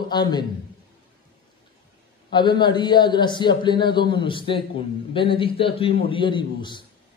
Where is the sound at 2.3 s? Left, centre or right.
Centre.